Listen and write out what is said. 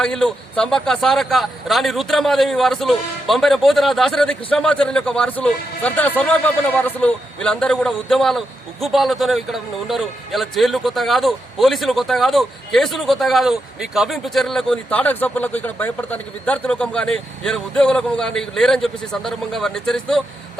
ఇల్లు సమ్మక్క సారక్క రాణి రుద్రమాదేవి వారసులు, బొంబెన పోతన దాశరథి కృష్ణమాచార్యుల యొక్క వారసులు, సర్దార్ సర్వాయి పాపన్న వారసులు, వీళ్ళందరూ కూడా ఉద్యమాలు ఉగ్గుపాలతోనే ఇక్కడ ఉన్నారు. ఇలా జైళ్లు కొత్త కాదు, పోలీసులు కొత్త కాదు, కేసులు కొత్త కాదు. నీ కవ్వింపు చర్యలకు, నీ తాటక సప్పులకు ఇక్కడ భయపడటానికి విద్యార్థి లోకం కానీ ఉద్యోగులోకం కానీ లేరని చెప్పేసి సందర్భంగా వారిని హెచ్చరిస్తూ.